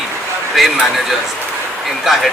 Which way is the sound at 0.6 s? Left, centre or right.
Centre.